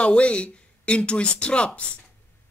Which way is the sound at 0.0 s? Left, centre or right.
Left.